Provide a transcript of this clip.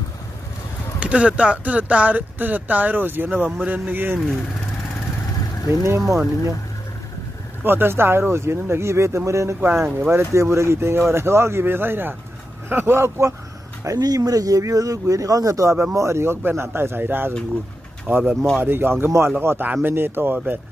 Kitesetai erosion nebo murenik en emoninyon. Kotestai erosion ine, kibete murenik ko agenge, kebore chebure kiten kebore kokibet Cyrus. Kokwo. Ani mure chepyosok kweni, kong'et obe Morik ak Bernard any Cyrus nguni. Obe Morik, yon kimole kotab menet obe.